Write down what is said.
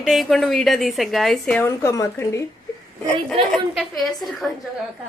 వేయకుండా వీడియో తీసా గాయస్, ఏమనుకోమాకండి. దరిద్రంగా ఉంటే ఫేస్ కొంచెం.